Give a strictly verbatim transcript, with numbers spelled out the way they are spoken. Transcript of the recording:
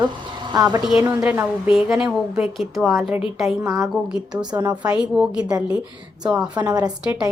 But ಏನು ಅಂದರೆ ನಾವು ಬೇಗನೆ ಹೋಗಬೇಕಿತ್ತು, ಆಲ್ರೆಡಿ ಟೈಮ್ ಆಗೋಗಿತ್ತು. ಸೊ ನಾವು five ಹೋಗಿದ್ದಲ್ಲಿ, so half an hour ಅಷ್ಟೇ ಟೈಮ್.